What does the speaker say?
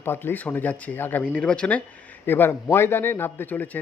পাতলেই শোনা যাচ্ছে আগামী নির্বাচনে এবার ময়দানে নামতে চলেছেন।